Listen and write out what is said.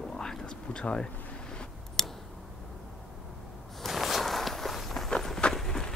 Boah, das ist brutal.